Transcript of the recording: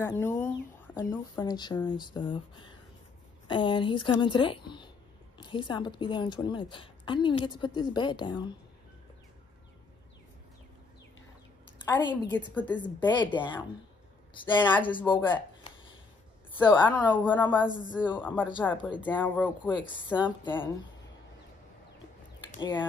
Got a new furniture and stuff. And he's coming today. He's not about to be there in 20 minutes. I didn't even get to put this bed down. I didn't even get to put this bed down. Then I just woke up. So I don't know what I'm about to do. I'm about to try to put it down real quick. Something. Yeah.